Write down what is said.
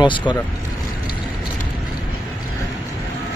Cross করা।